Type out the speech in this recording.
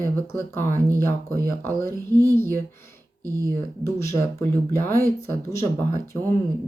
Не викликає ніякої алергії і дуже полюбляється дуже багатьом.